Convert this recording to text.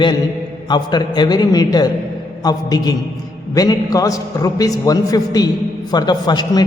Well after every meter of digging. When it cost ₹150 for the first meter.